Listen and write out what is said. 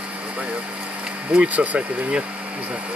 Ну, понятно. Будет сосать или нет, не знаю.